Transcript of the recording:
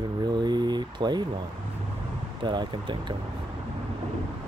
Really played one that I can think of.